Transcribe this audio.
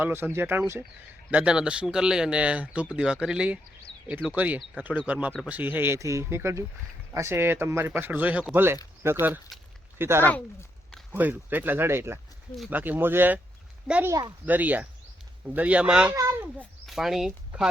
હાલો, સંધ્યા ટાણું છે, દાદાના દર્શન કરી લઈએ અને ધૂપ દીવા કરી લઈએ. એટલું કરીએ તો થોડીક વારમાં આપણે પછી હે અહીંથી નીકળજો. આ છે, તમે મારી પાછળ જોઈ શકો, ભલે નકર સીતારામ ભોયરું તો એટલા જડે એટલા, બાકી મોજે દરિયા. દરિયા, દરિયામાં પાણી.